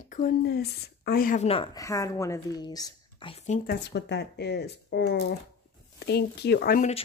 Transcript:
Goodness, I have not had one of these. I think that's what that is. Oh, thank you. I'm going to